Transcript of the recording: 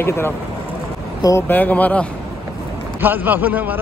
की तरफ। तो बैग हमारा खास बाबू ने हमारा।